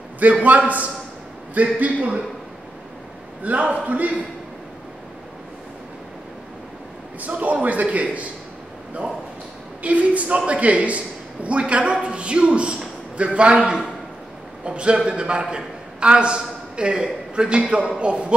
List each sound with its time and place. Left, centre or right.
0.2 s a man's voice: right
3.4 s a man's voice: right
7.2 s a man's voice: right
9.8 s a man's voice: right